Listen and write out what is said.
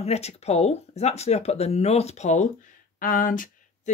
Magnetic pole is actually up at the North Pole, and